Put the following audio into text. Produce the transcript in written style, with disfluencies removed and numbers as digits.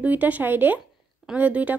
দুইটা সাইডে আমাদের দুইটা।